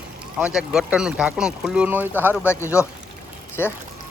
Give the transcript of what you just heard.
આમાં ક્યાંક ગટરનું ઢાંકણું ખુલ્લું ન હોય તો સારું, બાકી જો છે.